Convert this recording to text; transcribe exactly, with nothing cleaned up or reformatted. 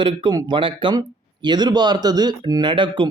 அனைவருக்கும் வணக்கம். எதிர்பார்த்தது நடக்கும்.